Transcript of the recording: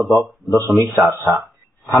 6.41।